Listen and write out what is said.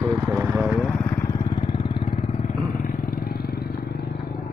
Jalan raya.